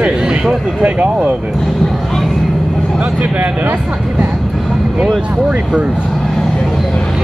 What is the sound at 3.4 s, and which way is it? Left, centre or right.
Speech, right.